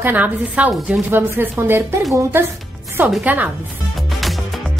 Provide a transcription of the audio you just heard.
Cannabis e Saúde, onde vamos responder perguntas sobre cannabis.